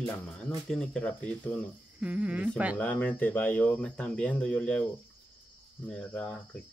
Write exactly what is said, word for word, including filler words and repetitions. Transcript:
La mano tiene que rapidito uno. Uh-huh. Disimuladamente va, yo me están viendo, yo le hago, me rasco.